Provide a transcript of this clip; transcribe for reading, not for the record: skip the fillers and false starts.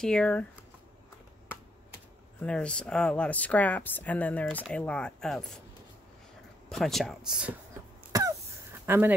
Here. And there's a lot of scraps, and then there's a lot of punchouts. I'm going to